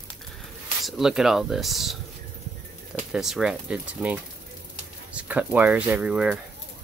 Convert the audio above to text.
So look at all this that this rat did to me. It's cut wires everywhere.